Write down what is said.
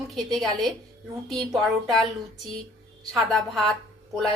খেতে গেলে রুটি, পরোটা, লুচি, সাদা ভাত, পোলাও।